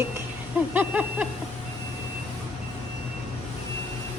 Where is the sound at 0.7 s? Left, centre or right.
Centre.